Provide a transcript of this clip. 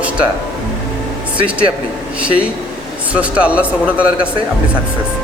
স্রষ্টা সৃষ্টি আপনি, সেই স্রষ্টা আল্লাহ সুবহানাহু ওয়া তাআলার কাছে আপনি সাকসেস।